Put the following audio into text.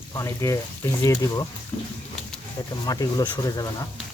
পানি দিয়ে ভিজিয়ে দিব, এতে মাটিগুলো সরে যাবে না।